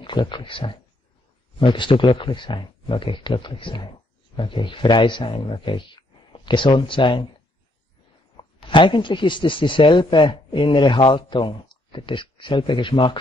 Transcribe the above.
Glücklich sein. Mögest du glücklich sein, möge ich glücklich sein, möge ich frei sein, möge ich gesund sein. Eigentlich ist es dieselbe innere Haltung, derselbe Geschmack.